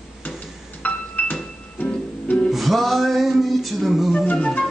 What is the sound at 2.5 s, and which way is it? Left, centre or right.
Music, centre.